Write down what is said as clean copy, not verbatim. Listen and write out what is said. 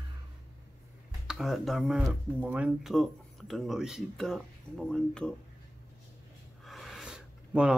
A ver, dame un momento, tengo visita, un momento. Bueno,